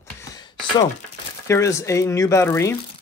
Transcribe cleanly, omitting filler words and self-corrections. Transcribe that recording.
So here is a new battery.